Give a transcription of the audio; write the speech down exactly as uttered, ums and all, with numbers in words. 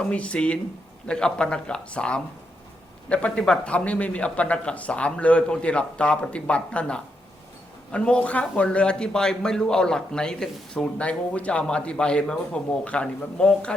ต้องมีศีลและอปนกะสาม และปฏิบัติธรรมนี่ไม่มีอปนกะสามเลยพวกที่หลับตาปฏิบัตินั่นน่ะ มันโมฆะหมดเลยอธิบายไม่รู้เอาหลักไหนสูตรไหนของพระพุทธเจ้ามาอธิบายเห็นไหมว่าพอโมฆะนี่มันโมฆะ